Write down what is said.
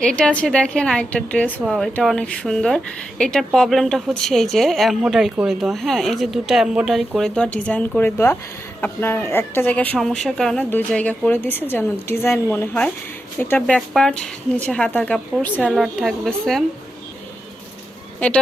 এটা আছে দেখেন আরেকটা ড্রেস, ওয়াও, এটা অনেক সুন্দর। এটার প্রবলেমটা হচ্ছে এই যে এমব্রয়ডারি করে দেওয়া, হ্যাঁ, এই যে দুটো এমব্রয়ডারি করে দেওয়া, ডিজাইন করে দেওয়া। আপনার একটা জায়গায় সমস্যার কারণে দুই জায়গা করে দিছে যেন ডিজাইন মনে হয়। এটা ব্যাক পার্ট, নিচে হাতার কাপড়, সালোয়ার থাকবে সেম। এটা।